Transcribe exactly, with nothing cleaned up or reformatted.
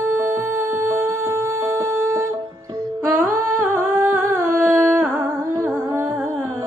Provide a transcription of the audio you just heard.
ಆ.